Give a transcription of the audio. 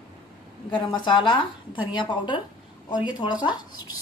गरम मसाला, धनिया पाउडर और ये थोड़ा सा।